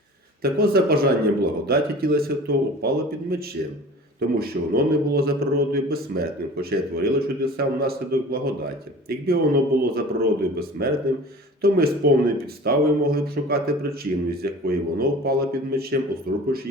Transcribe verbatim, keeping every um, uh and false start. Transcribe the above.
Так от за бажанням благодаті тіло святого упало під мечем, тому що воно не було за природою безсмертним, хоча й творило чудеса внаслідок благодаті. Якби воно було за природою безсмертним, то ми з повною підставою могли б шукати причину, з якої воно впало під мечем у службу.